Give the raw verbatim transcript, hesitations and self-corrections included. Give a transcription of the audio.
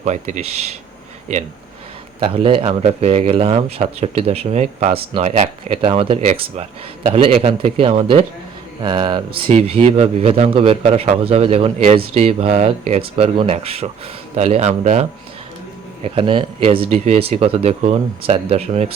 পঁয়ত্রিশ এন। তাহলে আমরা পেয়ে গেলাম সাতষট্টি দশমিক পাঁচ নয় এক, এটা আমাদের এক্স বার। তাহলে এখান থেকে আমাদের সিভি বা বিভেদাঙ্ক বের করা সহজ হবে। দেখুন, এইচডি ভাগ এক্স বার গুণ একশো। তাহলে আমরা এখানে এইচডি পেয়েছি কত দেখুন, চার দশমিক।